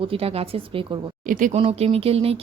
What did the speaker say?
প্রতিটা গাছে স্প্রে করব। এতে কোনো কেমিক্যাল নেই।